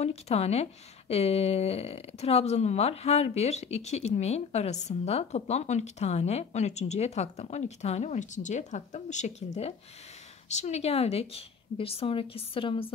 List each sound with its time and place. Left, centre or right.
0.0 s speech: left